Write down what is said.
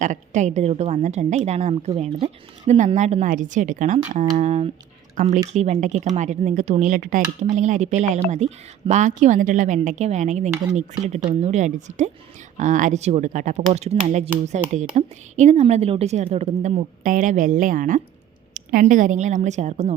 കറക്റ്റായിട്ട് ഇതിലോട്ട് വന്നിട്ടുണ്ട്. ഇതാണ് നമുക്ക് വേണ്ടത്. ഇത് നന്നായിട്ടൊന്ന് അരിച്ചെടുക്കണം. കംപ്ലീറ്റ്ലി വെണ്ടയ്ക്കൊക്കെ മാറ്റിയിട്ട് നിങ്ങൾക്ക് തുണിയിലിട്ടിട്ടായിരിക്കും, അല്ലെങ്കിൽ അരിപ്പയിലായാലും മതി. ബാക്കി വന്നിട്ടുള്ള വെണ്ടയ്ക്ക വേണമെങ്കിൽ നിങ്ങൾക്ക് മിക്സിയിലിട്ടിട്ട് ഒന്നുകൂടി അടിച്ചിട്ട് അരിച്ച് കൊടുക്കാം കേട്ടോ. അപ്പോൾ കുറച്ചുകൂടി നല്ല ജ്യൂസായിട്ട് കിട്ടും. ഇനി നമ്മളിതിലോട്ട് ചേർത്ത് കൊടുക്കുന്നത് മുട്ടയുടെ വെള്ളയാണ്. രണ്ട് കാര്യങ്ങളെ നമ്മൾ ചേർക്കുന്നുള്ളൂ.